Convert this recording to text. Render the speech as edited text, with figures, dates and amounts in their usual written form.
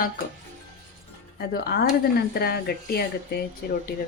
ಸಾಕು. ಅದು ಆರದ ನಂತರ ಗಟ್ಟಿಯಾಗುತ್ತೆ ಚಿರೋಟಿ ರವೆ.